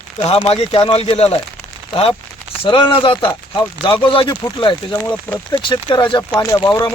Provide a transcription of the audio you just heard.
तर हा मागे कॅनॉल गेलेला आहे, तर हा सरळ न जाता हा जागोजागी फुटला आहे. त्याच्यामुळं प्रत्येक शेतकऱ्याच्या पाण्या वावरामध्ये.